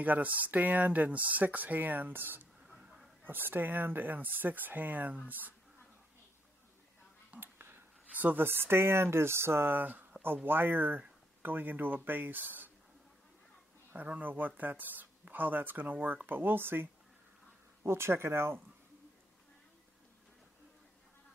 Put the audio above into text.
You got a stand and six hands. A stand and six hands. So the stand is a wire going into a base. I don't know how that's going to work, but we'll see. We'll check it out.